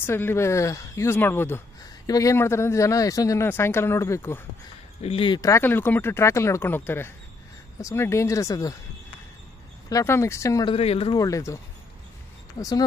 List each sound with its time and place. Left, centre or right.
0.0 s speech: centre
5.0 s speech: left
9.8 s speech: centre